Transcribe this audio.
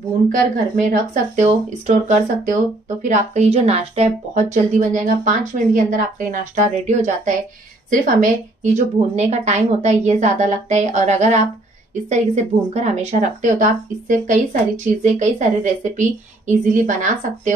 भूनकर घर में रख सकते हो, स्टोर कर सकते हो, तो फिर आपका ये जो नाश्ता है बहुत जल्दी बन जाएगा। 5 मिनट के अंदर आपका ये नाश्ता रेडी हो जाता है। सिर्फ हमें ये जो भूनने का टाइम होता है ये ज़्यादा लगता है, और अगर आप इस तरीके से भूनकर हमेशा रखते हो तो आप इससे कई सारी चीज़ें, कई सारी रेसिपी इजीली बना सकते हो।